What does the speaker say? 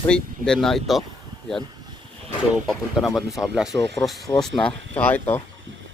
Straight, then ito, yan. So papunta naman dun sa kabila. So cross cross na, tsaka ito.